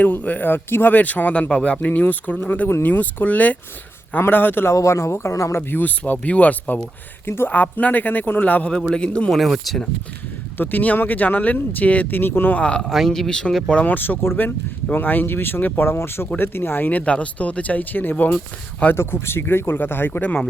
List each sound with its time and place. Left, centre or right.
0.0 s speech: left
4.7 s speech: left
5.7 s speech: left
7.3 s speech: left
7.5 s speech: left
9.3 s speech: centre
10.6 s speech: left
12.5 s speech: centre
12.8 s speech: centre
13.7 s speech: left
18.9 s speech: left